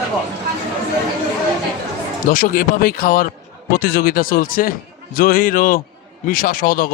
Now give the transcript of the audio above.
দর্শক, এভাবেই খাওয়ার প্রতিযোগিতা চলছে। জহির ও মিশা সওদাগর।